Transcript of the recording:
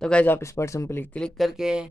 तो गाइस आप इस पर सिंपली क्लिक करके